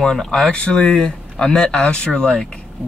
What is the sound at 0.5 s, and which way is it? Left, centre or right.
Speech, left.